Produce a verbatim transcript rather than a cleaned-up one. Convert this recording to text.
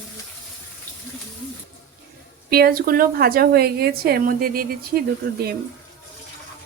পেঁয়াজগুলো ভাজা হয়ে গিয়েছে, এর মধ্যে দিয়ে দিচ্ছি দুটো ডিম।